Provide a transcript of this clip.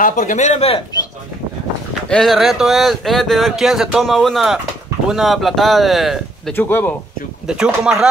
Ah, porque miren, ve. Ese reto es de ver quién se toma una platada de chuco, de chuco más rápido.